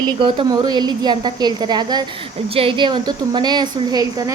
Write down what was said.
ಇಲ್ಲಿ ಗೌತಮ್ ಅವರು ಎಲ್ಲಿದೆಯಾ ಅಂತ ಕೇಳ್ತಾರೆ. ಆಗ ಜಯದೇವ್ ಅಂತೂ ತುಂಬಾ ಸುಳ್ಳು ಹೇಳ್ತಾನೆ.